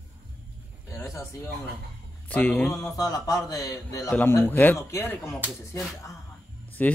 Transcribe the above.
Pero es así, hombre. Cuando uno no está a la par de la mujer que uno quiere, como que se siente, ah. Sí.